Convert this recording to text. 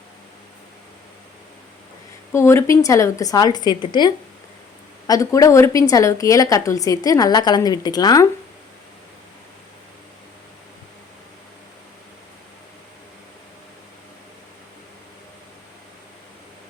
இப்போ ஒரு பிஞ்ச் அளவுக்கு சால்ட் சேர்த்துட்டு அது கூட ஒரு பிஞ்ச் அளவுக்கு ஏலக்காய் தூள் சேர்த்து நல்லா கலந்து விட்டுக்கலாம்.